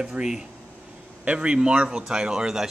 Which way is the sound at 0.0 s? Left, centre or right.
Right.